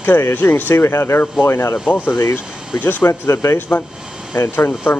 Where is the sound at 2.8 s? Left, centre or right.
Left.